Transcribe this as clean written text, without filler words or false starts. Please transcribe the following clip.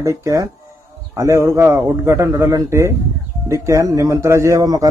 डिक्केन अले उर्गा उद्घाटन डडलंटी डिक्केन निमंत्रण जेवा मका।